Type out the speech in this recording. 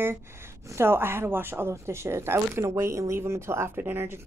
So I had to wash all those dishes. I was going to wait and leave them until after dinner just